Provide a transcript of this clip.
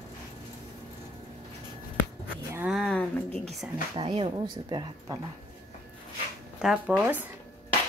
Ayan, maggigisa na tayo. Oh, super hot pala. Tapos,